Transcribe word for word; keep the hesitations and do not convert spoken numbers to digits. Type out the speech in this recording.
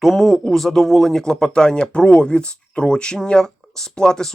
Тому у задоволенні клопотання про відстрочення сплати.